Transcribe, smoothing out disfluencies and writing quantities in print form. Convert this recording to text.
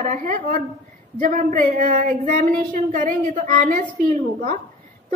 रहा है और जब हम एग्जामिनेशन करेंगे तो एनस फील होगा। तो।